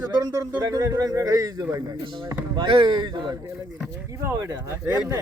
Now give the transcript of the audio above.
ধরুন ধরুন ধরুন ধরুন, ধরুন। এই যে ভাই নাই, এই যে ভাই। কিভাবে এটা? এই।